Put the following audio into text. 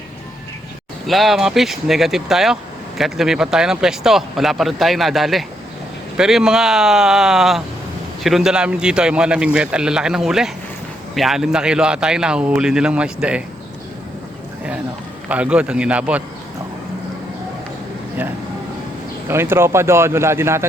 Wala mga fish, negative tayo. Kahit lumipat tayo ng pwesto, wala pa rin tayong nadali. Pero yung mga sinundan namin dito, yung mga namingwit, ang lalaki ng huli. May 6 na kilo ata yung nahuhuli nilang mga isda eh. Ayan o, pagod ang inabot. O. Ayan. Ito yung tropa doon, wala din ata.